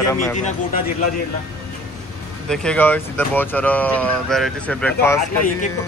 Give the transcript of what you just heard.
મેથીના ગોટા જેટલા જેટલા। देखिएगा, इधर बहुत सारा वैरायटीज है ब्रेकफास्ट के लिए।